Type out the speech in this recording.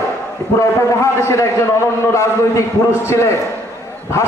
পুরো উপমহাদেশের একজন অনন্য রাজনৈতিক পুরুষ ছিলেন।